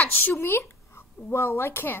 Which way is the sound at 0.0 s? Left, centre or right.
Left.